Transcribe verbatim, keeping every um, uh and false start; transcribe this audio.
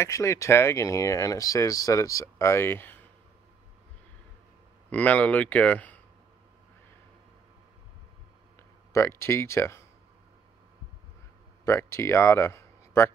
Actually a tag in here, and it says that it's a Melaleuca bracteata, bracteata,